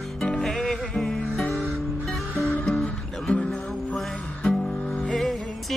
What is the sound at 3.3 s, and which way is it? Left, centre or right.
Music, centre.